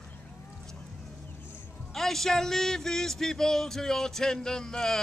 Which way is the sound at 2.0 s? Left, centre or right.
Centre.